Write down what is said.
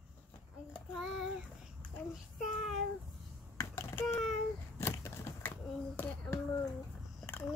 And.